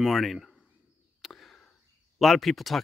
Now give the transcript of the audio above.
Morning. A lot of people talk